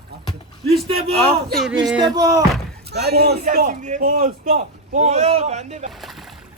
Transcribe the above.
İşte bu. Aferin. İşte bu. Ben de yiyeceğim şimdi. Pasta. Pasta. Yok, ben de.